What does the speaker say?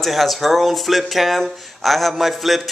Has her own flip cam. I have my flip.